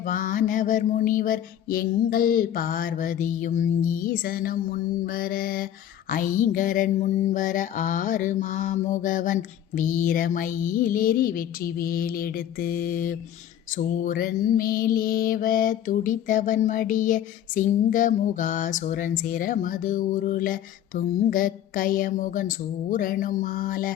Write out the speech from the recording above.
வானவர் முனிவர் எங்கள் பார்வதியும் ஈசனும் முன்வர ஐங்கரன் முன்வர ஆறு மாமுகவன் வீரமயிலேறி வெற்றி வேலெடுத்து சூரன் மேல் ஏவ துடித்தவன் மடிய சிங்கமுகாசுரன் சிரமது உருள துங்கக் கயமுகன் சூரனும் மால.